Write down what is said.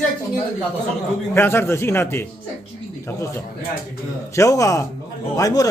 배 한 살 더 시키놨디. 잡섰어. 재호가 많이 멀어.